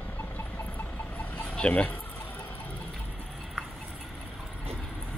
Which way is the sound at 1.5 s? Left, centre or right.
Left.